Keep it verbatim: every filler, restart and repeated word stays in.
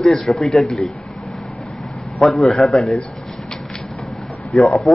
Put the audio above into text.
This repeatedly, what will happen is your opponent.